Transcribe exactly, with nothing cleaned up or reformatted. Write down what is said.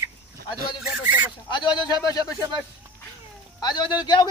आजो आजो, शाबाश शाबाश, आजो आजो, शाबाश शाबाश शाबाश, आजो आजो। क्या हो?